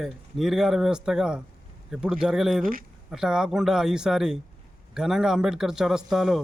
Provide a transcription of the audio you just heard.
నీరుగార వ్యవస్థగా ఎప్పుడు జరగలేదు. అట్లా కాకుండా ఈసారి ఘనంగా అంబేద్కర్ చౌరస్తాలో.